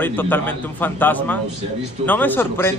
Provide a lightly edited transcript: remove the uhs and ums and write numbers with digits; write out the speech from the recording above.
Totalmente un fantasma. No me sorprende.